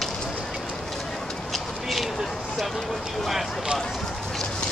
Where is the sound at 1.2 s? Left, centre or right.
Centre.